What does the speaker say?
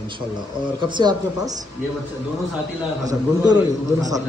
इंशाल्लाह। और कब से आपके पास? ये बच्चा दोनों साथ ही लाया था। अच्छा, गुंटूर दोनों साथ।